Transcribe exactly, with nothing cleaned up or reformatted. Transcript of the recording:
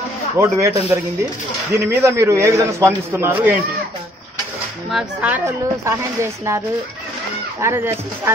Road వేయటం జరిగింది. దీని మీద మీరు ఏ విధంగా స్పందిస్తున్నారు ఏంటి? మాకు సార్ వాళ్ళు సహాయం చేసినారు, కార్యదర్శి సార్.